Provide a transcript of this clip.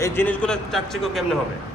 এই জিনিসগুলো চাকচিক্য কেমনে হবে?